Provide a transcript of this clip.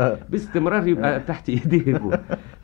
باستمرار يبقى تحت ايديه.